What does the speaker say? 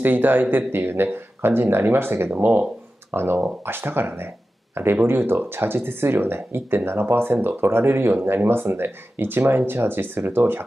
ていただいてっていうね、感じになりましたけども、明日からね、レボリュートチャージ手数料ね、1.7% 取られるようになりますんで、1万円チャージすると